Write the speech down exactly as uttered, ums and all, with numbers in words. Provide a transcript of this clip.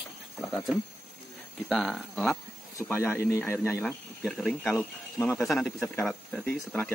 Setelah tajam, kita lap supaya ini airnya hilang, biar kering. Kalau semama basah nanti bisa berkarat. Berarti setelah di